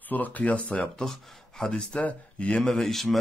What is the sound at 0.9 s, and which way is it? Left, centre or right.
Speech, centre.